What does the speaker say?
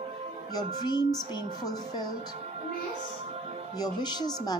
your dreams being fulfilled, your wishes manifested.